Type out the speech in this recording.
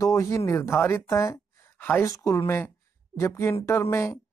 2 ही निर्धारित हैं high school में, जबकि इंटर में।